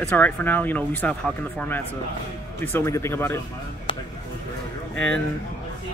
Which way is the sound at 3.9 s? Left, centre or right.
Centre.